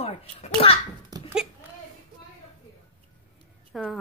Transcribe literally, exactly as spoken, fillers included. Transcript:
Uh,